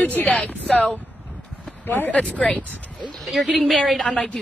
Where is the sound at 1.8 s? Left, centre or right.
Left.